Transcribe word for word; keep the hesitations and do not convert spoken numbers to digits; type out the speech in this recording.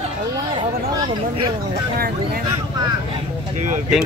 Tiền.